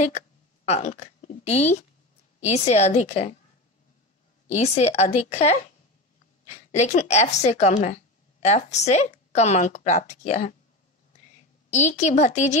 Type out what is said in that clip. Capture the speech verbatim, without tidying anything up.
अधिक अंक, D E से अधिक है, ई से अधिक है लेकिन एफ से कम है, एफ से कम अंक प्राप्त किया है। ई की भतीजी।